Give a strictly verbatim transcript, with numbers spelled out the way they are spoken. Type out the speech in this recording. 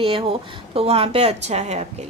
हो तो वहाँ पे अच्छा है आपके लिए।